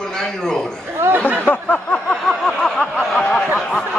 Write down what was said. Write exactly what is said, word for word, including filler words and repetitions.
A nine-year-old.